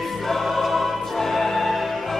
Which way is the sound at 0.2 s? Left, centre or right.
Centre.